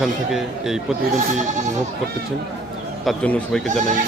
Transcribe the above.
থেকে এই প্রতিবেদনটি উপভোগ করতেছেন তার জন্য সবাইকে জানাই।